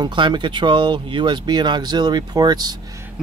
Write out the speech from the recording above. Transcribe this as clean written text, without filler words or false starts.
Climate control, USB and auxiliary ports.